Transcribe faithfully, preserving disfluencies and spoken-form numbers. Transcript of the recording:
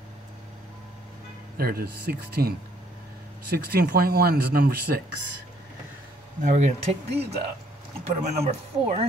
There it is, sixteen. sixteen point one is number six. Now we're gonna take these out and put them in number four.